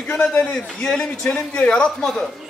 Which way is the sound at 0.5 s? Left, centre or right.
Centre.